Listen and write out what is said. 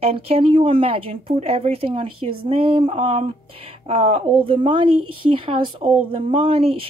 And can you imagine, put everything on his name, all the money, he has all the money.